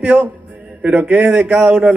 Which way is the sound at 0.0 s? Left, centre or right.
Right.